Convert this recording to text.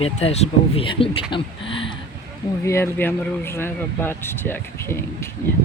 Też, bo uwielbiam. Uwielbiam róże. Zobaczcie, jak pięknie.